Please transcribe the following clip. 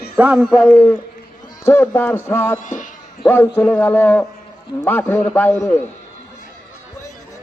ডান পায়ে জোরদার শট, বল চলে গেল মাঠের বাইরে।